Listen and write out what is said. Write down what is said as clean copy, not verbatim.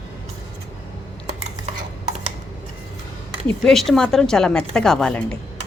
ఈ పేస్ట్ మాత్రం చాలా మెత్తగా అవ్వాలండి.